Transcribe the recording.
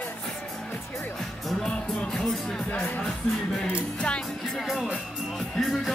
Material. The Rockwell Post Deck. I see you, baby. Diamonds. Keep it going. Keep it going.